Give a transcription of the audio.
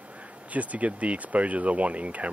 just to get the exposures I want in camera.